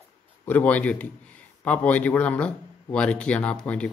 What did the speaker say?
ഒരു പോയിന്റ് കിട്ടി. അപ്പോൾ ആ പോയിന്റ് കൂടെ നമ്മൾ വരയ്ക്കുകയാണ്. ആ പോയിന്റ്.